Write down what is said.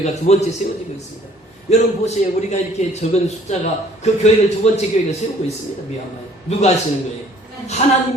두 번째 세워지고 있습니다. 여러분 보세요. 우리가 이렇게 적은 숫자가 그 교회를 두 번째 교회를 세우고 있습니다. 미얀마에. 누가 하시는 거예요? 하나님.